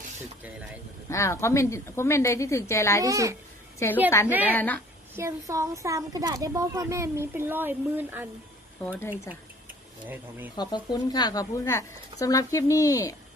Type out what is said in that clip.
ถึกใจร้ายสุด คอมเมนต์ใดที่ถึกใจหลายที่สุดแชร์ลูกตาลเฮ็ดอะไรนะ เขียนซองสามกระดาษได้บ่พ่อแม่มีเป็นร้อยหมื่นอัน โอ้ได้จ้ะ ให้ทอมมี่ ขอบพระคุณค่ะ ขอบคุณค่ะสำหรับคลิปนี้